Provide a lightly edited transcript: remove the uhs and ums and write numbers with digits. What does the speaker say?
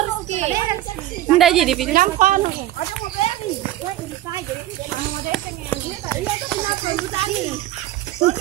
Ndak jadi video. Gampang.